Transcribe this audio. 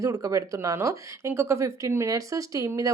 ఉడకబెడుతున్నాను. ఇంకొక 15 minutes steam మీద.